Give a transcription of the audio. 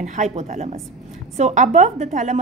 And hypothalamus. So above the thalamus.